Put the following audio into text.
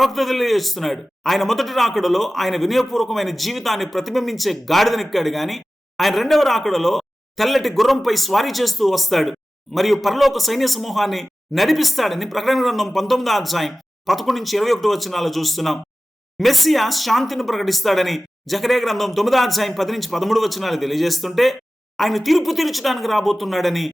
ప్రవక్త తెలియజేస్తున్నాడు. ఆయన మొదటి రాకడలో ఆయన వినయపూర్వకమైన జీవితాన్ని ప్రతిబింబించే గాడిదనెక్కాడు. గాని ఆయన రెండవ రాకడలో తెల్లటి గుర్రంపై స్వారీ చేస్తూ వస్తాడు మరియు పరలోక సైన్య సమూహాన్ని నడిపిస్తాడని ప్రకటన గ్రంథం 19వ అధ్యాయం 11 నుంచి 21 వచనాలు చూస్తున్నాం. మెస్సియా శాంతిని ప్రకటిస్తాడని జెకర్యా గ్రంథం 9వ అధ్యాయం 10 నుంచి 13 వచనాలు తెలియజేస్తుంటే, ఆయన తీర్పు తీర్చడానికి రాబోతున్నాడని.